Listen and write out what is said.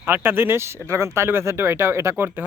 আরেকটা জিনিস, এটা যখন তাইলু গাছের এটা করতে হয়।